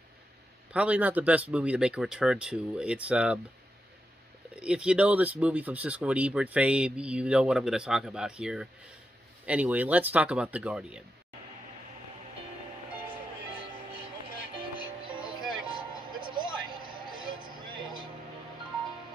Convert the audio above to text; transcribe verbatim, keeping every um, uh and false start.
Probably not the best movie to make a return to. It's, um... if you know this movie from Siskel and Ebert fame, you know what I'm gonna talk about here. Anyway, let's talk about The Guardian. Okay, okay, it's a boy. He looks great.